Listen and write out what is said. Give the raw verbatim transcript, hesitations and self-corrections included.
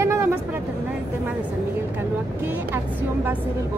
Nada más para terminar el tema de San Miguel Canoa, ¿qué acción va a hacer el gobierno?